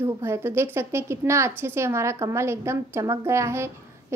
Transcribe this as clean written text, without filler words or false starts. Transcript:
धूप है। तो देख सकते हैं कितना अच्छे से हमारा कमल एकदम चमक गया है।